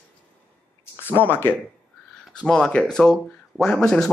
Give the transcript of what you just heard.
Small market. Small market. So what happens in the small